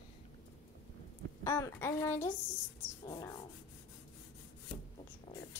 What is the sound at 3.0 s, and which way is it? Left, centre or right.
Rub, centre.